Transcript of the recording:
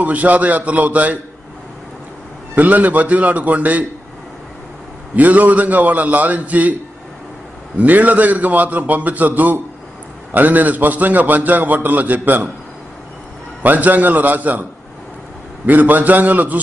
విషాదయాత్రలు అవుతాయి. పిల్లల్ని బతిమలాడుకోండి, ఏదో విధంగా వాళ్ళని లాలించి నీళ్ల దగ్గరికి మాత్రం పంపించద్దు అని నేను స్పష్టంగా పంచాంగ పట్టంలో చెప్పాను, పంచాంగంలో రాశాను. మీరు పంచాంగంలో